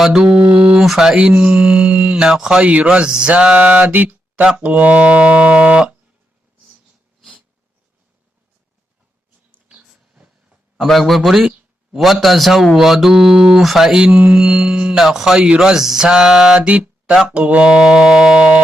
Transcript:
ফাইন্না খায়রাজ জাদিত তাকওয়া। আবার একবার পড়ি, ওয়াতাজাওয়াদু ফাইন্না খায়রাজ জাদিত তাকওয়া।